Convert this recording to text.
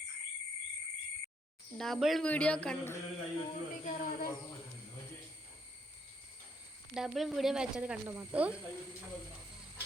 Double video കണ്ടു, double video വെച്ചത് കണ്ടു മാത്രം.